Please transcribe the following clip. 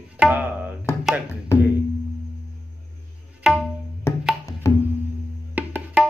धा घे तक घे।